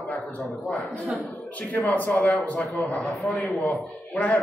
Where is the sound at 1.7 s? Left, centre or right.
Left.